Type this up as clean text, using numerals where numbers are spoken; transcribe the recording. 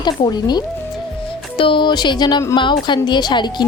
পরিনি, তো সেই জন্য মা ওখান দিয়ে শাড়ি কিনে।